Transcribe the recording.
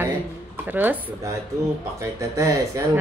Terus? Sudah itu pakai tetes kan.